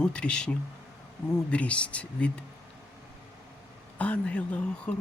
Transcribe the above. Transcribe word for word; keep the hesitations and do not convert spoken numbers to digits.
Внутрішню мудрість від ангела-охоронця.